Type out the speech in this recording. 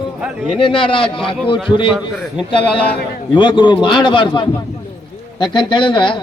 ಏನೇನಾರ ಚಾಕು ಚುರಿ ಇಂಥವೆಲ್ಲ ಯುವಕರು ಮಾಡಬಾರ್ದು. ಯಾಕಂತ ಹೇಳಿದ್ರೆ.